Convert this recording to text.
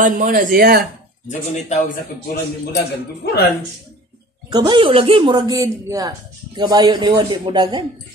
Mo na siya. Diyan ko tawag sa kudkuran di mudagan, kudkuran. Kabayo lagi murag gid nga kabayo ni Juan di mudagan.